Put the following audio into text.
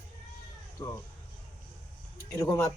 তো এরকম।